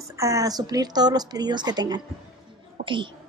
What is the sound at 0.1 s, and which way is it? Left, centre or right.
A woman's voice, centre.